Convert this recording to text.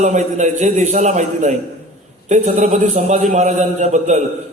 माहिती नाही, जे देशाला माहिती नाही, ते छत्रपती संभाजी महाराजांच्या बद्दल.